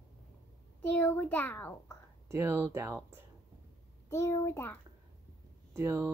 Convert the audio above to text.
Dildalk. Dildalt. Dildalk.